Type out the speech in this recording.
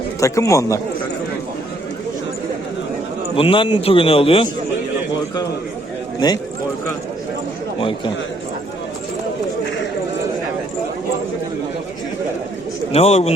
Takım mı onlar? Bunlar ne türü ne oluyor? Boykan oluyor. Ne? Boykan. Boykan. Ne olur bunlar?